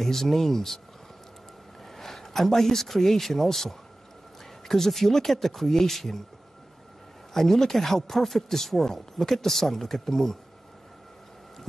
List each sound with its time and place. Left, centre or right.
0.0 s speech: centre
2.0 s speech: centre
7.3 s speech: centre